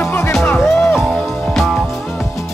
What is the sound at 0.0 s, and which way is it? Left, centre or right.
Music, left.